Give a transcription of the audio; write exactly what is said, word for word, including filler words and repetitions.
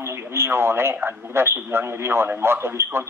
Rione, all'ingresso di ogni rione, Motta Visconti.